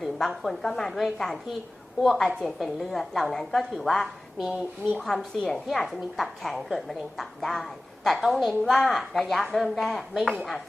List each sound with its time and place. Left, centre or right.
0.0 s a woman's voice: centre
4.4 s speech: centre
4.9 s a woman's voice: centre
5.6 s a woman's voice: centre